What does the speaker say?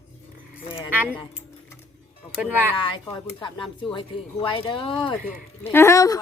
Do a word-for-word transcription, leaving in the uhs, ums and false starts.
แหวน อัน ขอบคุณ เพิ่นว่า หลายๆขอให้บุญขับนำสู้ให้ถือหวยเด้อถือเลข